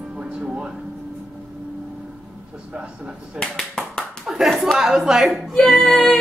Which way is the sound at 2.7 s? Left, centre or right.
Right.